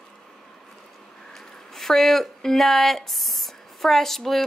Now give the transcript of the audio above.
Fruit, nuts, fresh